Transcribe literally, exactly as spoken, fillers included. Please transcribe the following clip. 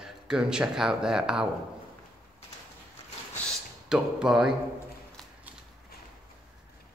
Go and check out their owl. Stop by.